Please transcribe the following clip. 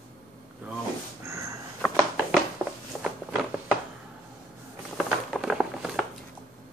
Go.